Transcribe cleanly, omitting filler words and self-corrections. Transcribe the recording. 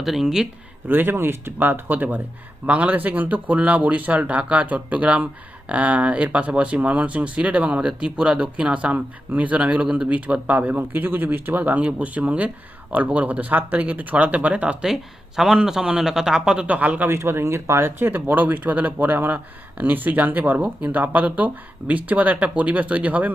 ইঙ্গিত রয়েছে এবং বৃষ্টিপাত হতে পারে। বাংলাদেশে কিন্তু খুলনা, বরিশাল, ঢাকা, চট্টগ্রাম, এর পাশাপাশি ময়মনসিংহ, সিলেট এবং আমাদের ত্রিপুরা, দক্ষিণ আসাম, মিজোরাম এগুলো কিন্তু বৃষ্টিপাত পাবে এবং কিছু কিছু বৃষ্টিপাত গাঙ্গেয় পশ্চিমবঙ্গে অল্প করে হতে 7 তারিখে একটু ছড়াতে পারে। তার থেকে সামান্য সামান্য এলাকাতে আপাতত হালকা বৃষ্টিপাতের ইঙ্গিত পাওয়া যাচ্ছে। এতে বড় বৃষ্টিপাত হলে পরে আমরা নিশ্চয়ই জানতে পারবো, কিন্তু আপাতত বৃষ্টিপাতের একটা পরিবেশ তৈরি হবে।